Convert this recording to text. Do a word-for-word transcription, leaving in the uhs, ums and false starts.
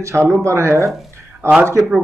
छालों पर है। आज के।